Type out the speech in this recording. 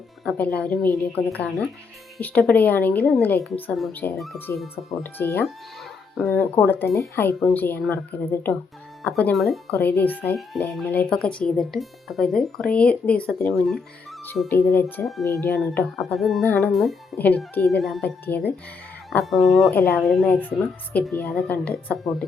അപ്പോൾ എല്ലാവരും വീഡിയോ ഒക്കെ ഒന്ന് കാണുക. ഇഷ്ടപ്പെടുകയാണെങ്കിൽ ഒന്ന് ലൈക്കും സബും ഷെയറൊക്കെ ചെയ്ത് സപ്പോർട്ട് ചെയ്യാം. കൂടെ തന്നെ ഹൈപ്പും ചെയ്യാൻ മറക്കരുത് കേട്ടോ. അപ്പോൾ നമ്മൾ കുറേ ദിവസമായി day in my ലൈഫൊക്കെ ചെയ്തിട്ട്, അപ്പോൾ ഇത് കുറേ ദിവസത്തിന് മുന്നേ ഷൂട്ട് ചെയ്ത് വെച്ച വീഡിയോ ആണ് കേട്ടോ. അപ്പോൾ അത് ഇന്നാണൊന്ന് എഡിറ്റ് ചെയ്തിടാൻ പറ്റിയത്. അപ്പോൾ എല്ലാവരും മാക്സിമം സ്കിപ്പ് ചെയ്യാതെ കണ്ട് സപ്പോർട്ട്.